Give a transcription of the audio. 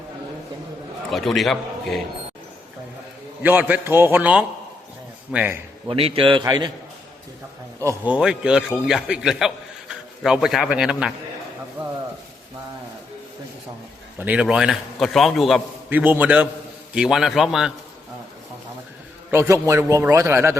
ขอโชคดีครับ โอเค ยอดเพชรโทคนน้อง แหม่วันนี้เจอใครเนี่ย โอ้โห เจอสูงยาวอีกแล้ว เราประชาเป็นไงน้ำหนัก ครับก็มาเกินจุดสองครับ ตอนนี้เรียบร้อยนะ ก็ซ้อมอยู่กับพี่บูมเหมือนเดิม กี่วันนะซ้อมมา 2-3 อาทิตย์ครับ เราชกมวยรวมๆร้อยเท่าไหร่ได้?